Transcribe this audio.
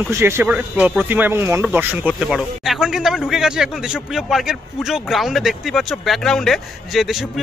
খুশি এসে প্রতিমা এবং মণ্ডপ দর্শন করতে পারো। এখন কিন্তু আমি ঢুকে গেছি একদম দেশপ্রিয় পার্কের পুজো গ্রাউন্ডে। দেখতেই পাচ্ছ ব্যাকগ্রাউন্ডে যে দেশপ্রিয়।